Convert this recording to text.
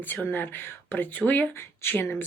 Пенсіонер працює чинним.